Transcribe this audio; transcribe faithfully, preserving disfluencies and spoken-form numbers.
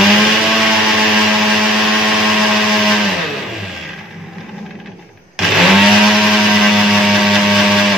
(no speech)